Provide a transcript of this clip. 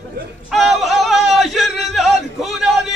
Awa jerrd ad kun ad